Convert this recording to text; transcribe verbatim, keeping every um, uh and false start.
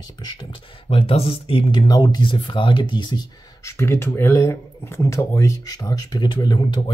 Bestimmt? Weil das ist eben genau diese Frage, die sich Spirituelle unter euch, stark Spirituelle unter euch,